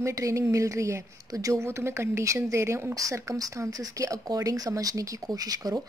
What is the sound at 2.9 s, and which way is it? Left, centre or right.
A woman's voice, right.